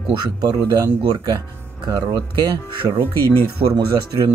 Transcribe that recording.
Кошек породы ангорка короткая, широкая, имеет форму заостренного.